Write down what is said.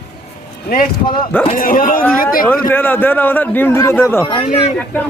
Next কত? ও, দিয়ে দাও, দিয়ে দাও, ওদের ডিম দুটো দিয়ে দাও। হয়নি।